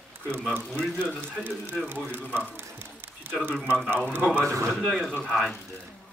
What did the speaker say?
그 막 울면서 살려주세요 뭐 이러고 막 빗자루 들고 막 나오는 거 맞아, 현장에서 다 이제.